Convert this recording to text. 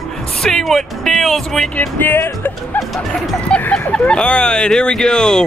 See what deals we can get. All right, here we go.